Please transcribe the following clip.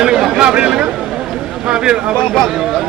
அப்படியே.